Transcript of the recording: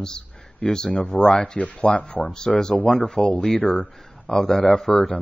Using a variety of platforms. So as a wonderful leader of that effort.